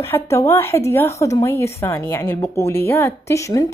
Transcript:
حتى واحد ياخذ مي الثاني، يعني البقوليات من.